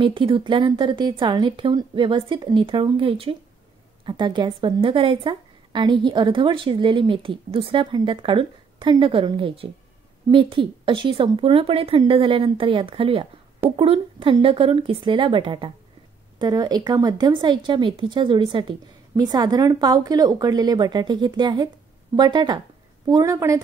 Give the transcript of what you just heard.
मेथी धुतल्यानंतर ती चाळणीत ठेवून व्यवस्थित निथळून घ्यायची. आता गॅस बंद करायचा आणि ही अर्धवट शिजलेली मेथी दुसऱ्या भांड्यात काढून थंड करून घ्यायची. मेथी अशी संपूर्णपणे थंड झाल्यानंतर यात घालूया उकडून थंड करून किसलेला बटाटा. तर एका मध्यम साईजच्या मेथीच्या जोडीसाठी मी साधारण पाव किलो उकडलेले बटाटे घेतले आहेत. बटाटा पूर्णपणे